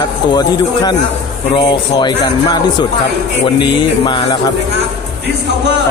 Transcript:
ตัวที่ทุกท่านรอคอยกันมากที่สุดครับ วันนี้มาแล้วครับ Discover.